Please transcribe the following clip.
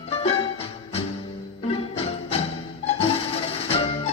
(no speech)